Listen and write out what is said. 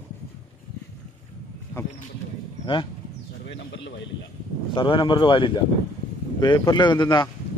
Survey നമ്പറിൽ വയലില്ല. പേപ്പറിൽ എന്തെന്നാ?